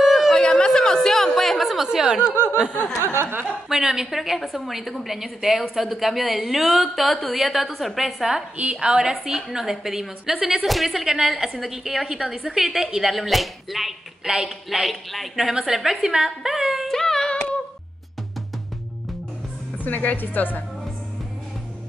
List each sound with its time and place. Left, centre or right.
0.0 s a sound: centre
0.4 s a sound: centre
1.9 s a woman's voice: centre
3.0 s speech: right
3.6 s a woman's voice: centre
8.5 s a woman's voice: right
16.9 s singing: centre
19.8 s a woman's voice: left